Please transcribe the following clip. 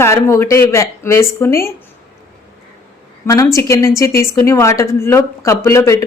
కారం ఒకటే వేసుకుని మనం చికెన్ నుంచి తీసుకుని వాటర్లో కప్పులో.